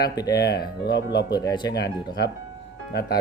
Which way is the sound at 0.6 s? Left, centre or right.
Left.